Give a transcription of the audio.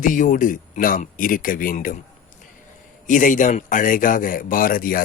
உறுதியோடு நாம் இருக்க வேண்டும். இதைதான் அழகாக பாரதியார்.